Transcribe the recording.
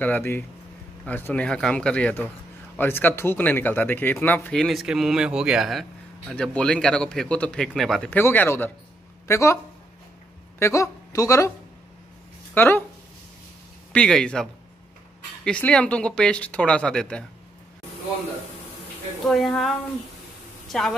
करा दी। आज तो नेहा काम कर रही है तो, और इसका थूक नहीं निकलता। देखिए इतना फेन इसके मुंह में हो गया है, और जब बोलेंगे क्यारा को फेंको तो फेंक नहीं पाते। फेंको क्यारा उधर, फेंको फेंको, थू करो करो, पी गई सब। इसलिए हम तुमको पेस्ट थोड़ा सा देते हैं। तो यहाँ चावल।